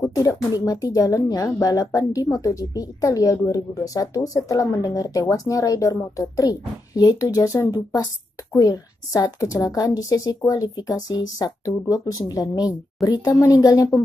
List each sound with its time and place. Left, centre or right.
0.0 s speech: left